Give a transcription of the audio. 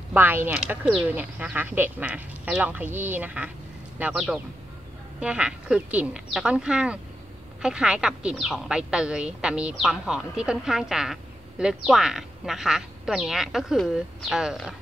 ใบเนี่ยก็คือเนี่ยนะคะ เด็ดมาแล้วลองขยี้นะคะ แล้วก็ดม เนี่ยค่ะ คือกลิ่นจะค่อนข้าง คล้ายๆกับกลิ่นของใบเตย แต่มีความหอมที่ค่อนข้างจะลึกกว่านะคะ ตัวนี้ก็คือ